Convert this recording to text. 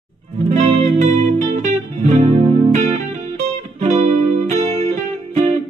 (no speech)